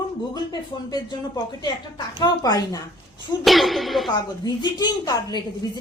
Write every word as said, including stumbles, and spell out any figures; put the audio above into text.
Google pay, phone পের জন্য পকেটে একটা টাকাও পাই না, শুধু কতগুলো কাগজ, ভিজিটিং কার্ড রেখেছি।